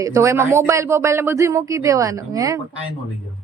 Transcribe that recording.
તો એમાં મોબાઈલ બોબાઈલ ને બધું મૂકી દેવાનું હે? કાંઈ ન લઈ જવાનું.